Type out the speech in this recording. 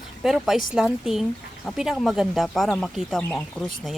Pero pa-slanting ang pinakamaganda para makita mo ang krus na yan.